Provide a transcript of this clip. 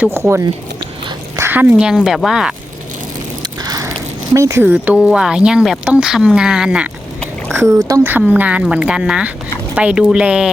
ทุกคน ท่านยังแบบว่า ไม่ถือตัวยังแบบต้องทำงานอะ คือต้องทำงานเหมือนกันนะ ไปดูแล